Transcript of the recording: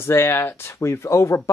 That we've overbought.